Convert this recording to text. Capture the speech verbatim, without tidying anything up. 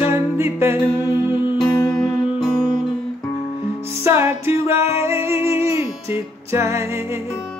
ฉันให้เป็น ซากที่ไร้ จิตใจ